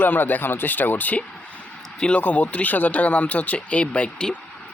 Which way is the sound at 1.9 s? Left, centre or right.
Centre.